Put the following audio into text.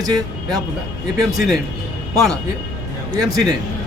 છે એપીએમસીને પણ, એએમસીને.